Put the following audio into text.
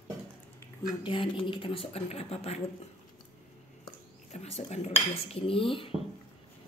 Kemudian ini kita masukkan kelapa parut. Kita masukkan dulu dia segini.